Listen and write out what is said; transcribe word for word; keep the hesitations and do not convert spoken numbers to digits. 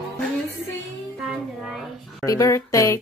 You see? Happy birthday.